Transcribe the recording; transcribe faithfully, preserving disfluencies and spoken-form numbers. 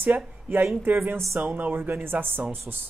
E a intervenção na organização social.